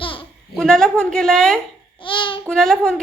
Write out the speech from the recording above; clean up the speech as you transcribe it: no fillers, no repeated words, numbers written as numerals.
कुणाला फोन केलाय? कुणाला फोन?